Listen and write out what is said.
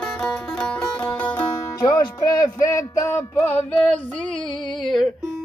Qosh prefekt apo vezir.